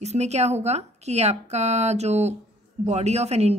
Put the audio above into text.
इसमें क्या होगा कि आपका जो body of N